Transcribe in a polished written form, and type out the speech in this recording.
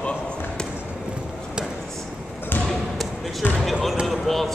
Up. Practice. Make sure to get under the ball.